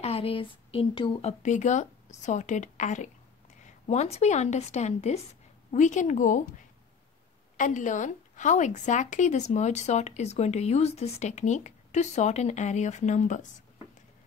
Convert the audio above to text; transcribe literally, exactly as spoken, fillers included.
Arrays into a bigger sorted array. Once we understand this, we can go and learn how exactly this merge sort is going to use this technique to sort an array of numbers.